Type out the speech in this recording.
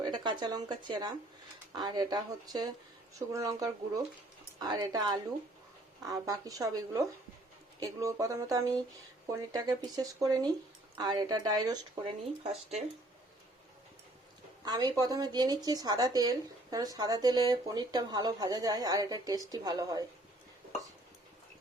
এটা কাঁচা লঙ্কা চেরা, আর এটা হচ্ছে শুকনো লঙ্কার গুঁড়ো, আর এটা আলু, আর বাকি সব এগুলো প্রথমত আমি পনিরটাকে পিসেস করে নিই, আর এটা ড্রাই রোস্ট করে নিই ফার্স্টে। আমি প্রথমে দিয়ে নিচ্ছি সাদা তেল, কারণ সাদা তেলে পনিরটা ভালো ভাজা যায় আর এটা টেস্টি ভালো হয়।